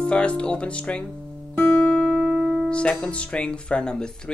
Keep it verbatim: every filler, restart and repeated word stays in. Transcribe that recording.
First open string, second string, fret number three.